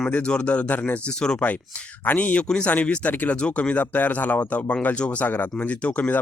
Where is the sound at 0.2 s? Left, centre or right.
Left.